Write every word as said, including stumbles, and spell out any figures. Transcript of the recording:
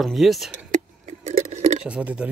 Есть. Сейчас воды долью.